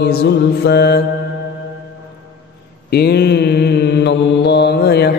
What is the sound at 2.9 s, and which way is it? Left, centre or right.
Mantra, left.